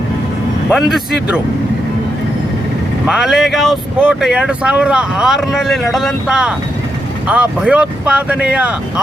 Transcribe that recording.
ಬಂಧಿಸಿದ್ರು. ಮಾಲೇಗಾಂವ್ ಸ್ಫೋಟ 2006ರಲ್ಲಿ ನಡೆದಂಥ ಆ ಭಯೋತ್ಪಾದನೆಯ.